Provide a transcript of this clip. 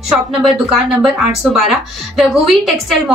Shop number, दुकान number 812, रघुवीर textile.